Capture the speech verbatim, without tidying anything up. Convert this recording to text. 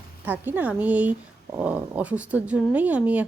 থাকি না, আমি এই অসুস্থর জন্যই আমি।